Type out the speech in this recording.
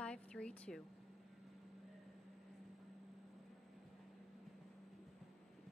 532.